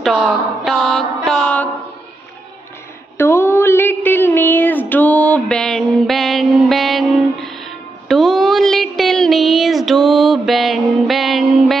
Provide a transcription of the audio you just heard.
Tock, tock, tock. Two little knees do bend, bend, bend. Two little knees do bend, bend, bend.